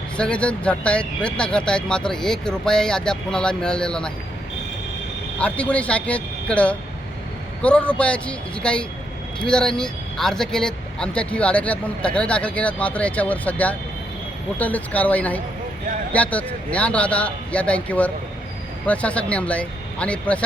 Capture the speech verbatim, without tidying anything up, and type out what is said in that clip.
सगळेजण झटतायत, प्रयत्न करतायत, मात्र एक रुपयाही अद्याप कुणाला मिळालेला नाही. आर्थिक गुन्हे शाखेकडं करोड रुपयाची जी काही ठेवीदारांनी अर्ज केलेत, आमच्या ठेवी अडकल्यात म्हणून तक्रारी दाखल केल्यात, मात्र याच्यावर सध्या कुठलीच कारवाई नाही. त्यातच ज्ञानराधा या बँकेवर प्रशासक नेमला आहे आणि प्रशासक.